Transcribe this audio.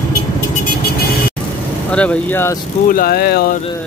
अरे भैया स्कूल आए और।